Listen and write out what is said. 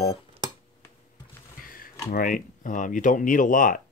All right, you don't need a lot.